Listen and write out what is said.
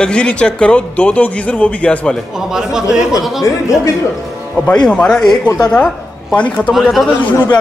Luxury check करो, दो दो गीजर, वो भी गैस वाले। हमारे पास तो एक होता था, दो गीजर। और भाई हमारा एक होता था, पानी खत्म हो जाता था तो शुरू पे।